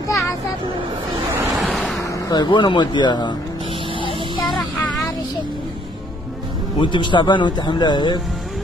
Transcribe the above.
دعست من السيارة. طيب وين مودياها؟ بدي أروح أعالج. وانت مش تعبانة وانت حملاها هيك؟